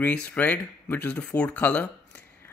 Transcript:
Race Red, which is the fourth color.